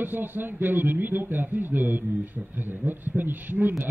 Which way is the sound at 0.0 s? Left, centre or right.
Right.